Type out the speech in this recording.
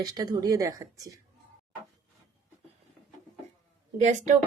গ্যাসটা ধরিয়ে দেখাচ্ছি। গ্যাসটা।